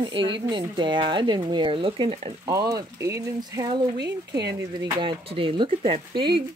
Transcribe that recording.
Aiden and Dad, and we are looking at all of Aiden's Halloween candy that he got today. Look at that big